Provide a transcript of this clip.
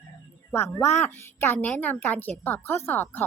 หวังว่าการแนะนำการเขียนตอบข้อสอบของ